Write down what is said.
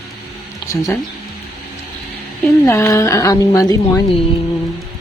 San-san? Yun lang ang aming Monday morning.